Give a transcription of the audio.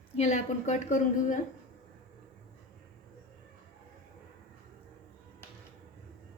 ह्याला आपण कट करून घेऊया.